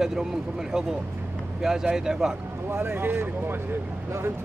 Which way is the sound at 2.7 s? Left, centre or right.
Right.